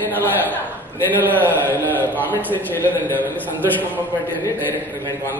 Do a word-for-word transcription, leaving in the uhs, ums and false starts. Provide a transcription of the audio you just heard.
నేను అలా నేను అలా ఇలా కామెంట్స్ ఏం చేయలేదండి. అవన్నీ సంతోష్ కంభంపాటి అని డైరెక్టర్ ఇలాంటి వన్.